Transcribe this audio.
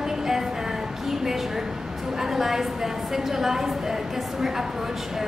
As a key measure to analyze the centralized customer approach.